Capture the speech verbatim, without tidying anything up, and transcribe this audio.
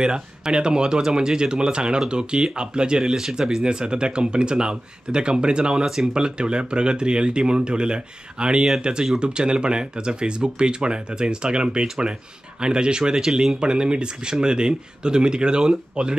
आणि आता महत्त्वाचं म्हणजे जे तुम्हाला सांगणार होतो की आपलं जे रिअल इस्टेटचा बिझनेस आहे, तर त्या कंपनीचं नाव, तर त्या कंपनीचं नाव ना सिम्पलच ठेवलं आहे, प्रगत रिअल्टी म्हणून ठेवलेलं आहे. आणि त्याचं यूट्यूब चॅनल पण आहे, त्याचं फेसबुक पेज पण आहे, त्याचं इंस्टाग्राम पेज पण आहे आणि त्याच्याशिवाय त्याची लिंक पण आहे ना मी डिस्क्रिप्शनमध्ये देईन, तर तुम्ही तिकडे जाऊन ऑलरेडी.